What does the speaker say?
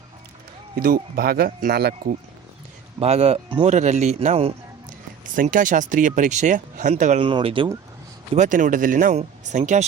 ಇದು ಭಾಗ 4. ಭಾಗ 3ರಲ್ಲಿ ನಾವು ಸಂಖ್ಯಾಶಾಸ್ತ್ರೀಯ ಪರೀಕ್ಷೆಯ ಹಂತಗಳನ್ನು ನೋಡಿದೆವು. ಇವತ್ತಿನ ವಿಡಿಯೋದಲ್ಲಿ ನಾವು.